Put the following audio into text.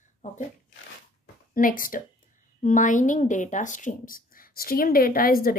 Okay. Next, mining data streams. Stream data is the